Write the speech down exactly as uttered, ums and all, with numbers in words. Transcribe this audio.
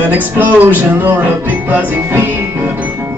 An explosion or a big buzzing bee.